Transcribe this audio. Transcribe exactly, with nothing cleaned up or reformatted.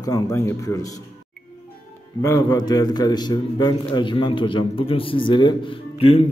Kanalından yapıyoruz. Merhaba değerli kardeşlerim, ben Ercüment Hocam. Bugün sizlere düğüm